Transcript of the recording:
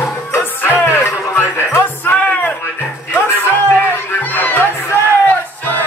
体勢を整えて、いつでも。